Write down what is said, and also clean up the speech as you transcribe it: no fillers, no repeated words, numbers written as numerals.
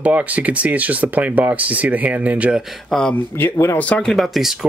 Box, you can see it's just the plain box. You see the HandNinja. When I was talking about the